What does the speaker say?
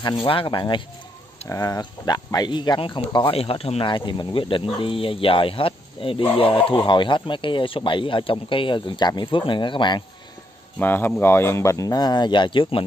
Hành quá các bạn ơi. Đặt bẫy gắn không có gì hết. Hôm nay thì mình quyết định đi dời hết, đi thu hồi hết mấy cái số 7 ở trong cái rừng tràm Mỹ Phước này nha các bạn. Mà hôm rồi Bình nó giờ trước mình.